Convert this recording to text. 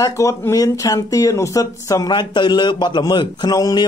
គាត់មានឆន្ទានុសិទ្ធិសម្រេចទៅលើបទល្មើសក្នុងនាម។